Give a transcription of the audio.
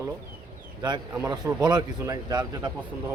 ভালো। যাক, আমার আসলে বলার কিছু নাই, যার যেটা পছন্দ হবে।